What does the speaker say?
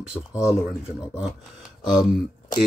Of hull or anything like that.